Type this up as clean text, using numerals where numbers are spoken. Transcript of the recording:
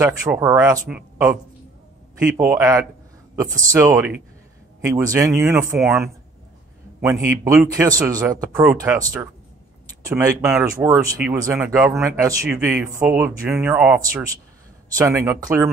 Sexual harassment of people at the facility. He was in uniform when he blew kisses at the protester. To make matters worse, he was in a government SUV full of junior officers, sending a clear